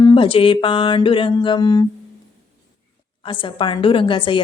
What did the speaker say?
भजे पांडुरंगम. असं पांडुरंगाचं.